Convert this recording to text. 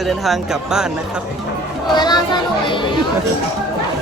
เดินทางกลับบ้านนะครับ เวลาสนุกแล้ว